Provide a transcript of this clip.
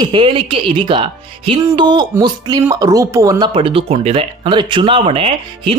ಹೇಳಿಕೆ ಇದೀಗ ಹಿಂದೂ ಮುಸ್ಲಿಂ ರೂಪವನ್ನ ಪಡೆದುಕೊಂಡಿದೆ. ಅಂದ್ರೆ ಚುನಾವಣೆ.